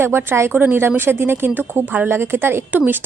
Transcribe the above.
একবার ট্রাই করো, নিরামিষের দিনে কিন্তু খুব ভালো লাগে খেতে। আর একটু মিষ্টি।